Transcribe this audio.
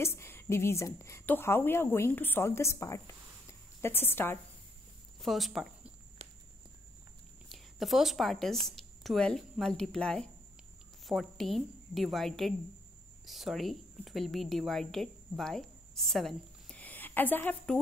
Division. So how we are going to solve this part? Let's start first part. The first part is 12 multiply 14 divided, sorry, it will be divided by 7. As I have told